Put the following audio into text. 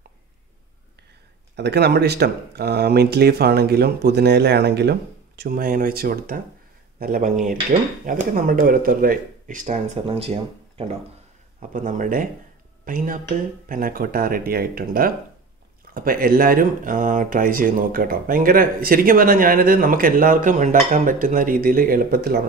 അതൊക്കെ നമ്മുടെ ഇഷ്ടം. മിന്റ് ലീഫ് ആണെങ്കിലും പുതിനയില ആണെങ്കിലും ചുമ്മാ ഇങ്ങനെ വെച്ച് കൊടുത്താൽ നല്ല ഭംഗിയായിരിക്കും. അതൊക്കെ നമ്മുടെ ഓരോരുത്തരുടെ ഇഷ്ടാനുസരണം ചെയ്യാം കേട്ടോ. അപ്പോൾ നമ്മുടെ പൈനാപ്പിൾ പനാക്കോട്ട റെഡി ആയിട്ടുണ്ട്. അപ്പോൾ എല്ലാവരും ട്രൈ ചെയ്ത് നോക്കുക കേട്ടോ. ഭയങ്കര ശരിക്കും പറഞ്ഞാൽ ഞാനിത് നമുക്ക് എല്ലാവർക്കും ഉണ്ടാക്കാൻ പറ്റുന്ന രീതിയിൽ എളുപ്പത്തിലാണ്.